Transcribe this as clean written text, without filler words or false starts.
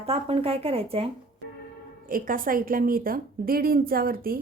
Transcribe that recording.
आता आपण काय करायचं आहे, एका साईडला मी इथं 1.5 इंचावरती.